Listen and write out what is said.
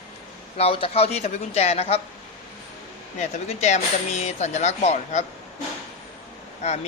เราจะเข้าที่สวิตช์กุญแจนะครับ เนี่ยสวิตช์กุญแจมันจะมีสัญลักษณ์บอกนะครับ